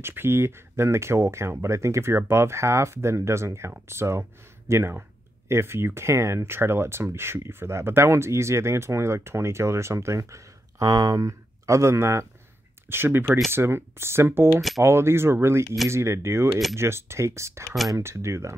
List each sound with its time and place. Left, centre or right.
0.0 s speech: right